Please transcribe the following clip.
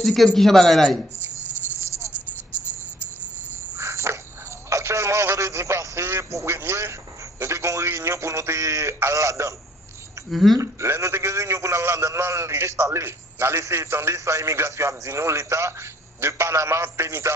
Eksplike m kijan bagay la ye. Bon, aktyèlman, vandredi pase pou premye, nou te gen yon reyinyon pou nou te al ladan l. Lè nou te gen reyinyon pou n al ladan l lan, nou jis ale. N al eseye tande sa imigrasyon ap di nou, leta de Panama.